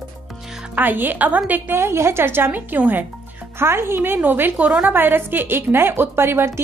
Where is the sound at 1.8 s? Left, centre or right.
Right.